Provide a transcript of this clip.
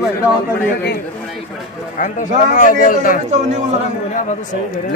हम तो शर्मा बोलता।